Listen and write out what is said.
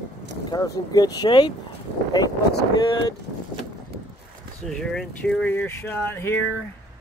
Car's in good shape. Paint looks good. This is your interior shot here.